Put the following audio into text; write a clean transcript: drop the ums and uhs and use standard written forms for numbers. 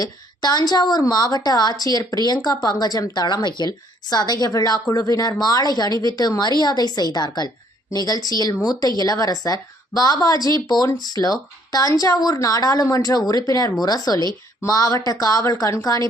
தஞ்சாவூர் மாவட்ட ஆட்சியர் பிரியங்கா பங்கஜம் தலைமையில் சதய விழா குழுவினர் மாலை அணிவித்து மரியாதை செய்தார்கள். நிகழ்ச்சியில் மூத்த இளவரசர் பாபாஜி போன்ஸ்லோ, தஞ்சாவூர் நாடாளுமன்ற உறுப்பினர் முரசொலி, மாவட்ட காவல் கண்காணிப்பாளர்.